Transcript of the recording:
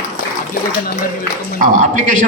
Application అందరినీ పెట్టుకోమని. Application.